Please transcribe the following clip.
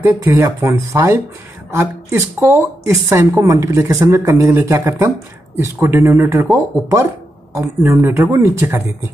3/5। अब इसको इस साइन को मल्टीप्लिकेशन में करने के लिए क्या करते हैं, इसको डिनोमिनेटर को ऊपर और न्यूमरेटर को नीचे कर देते हैं।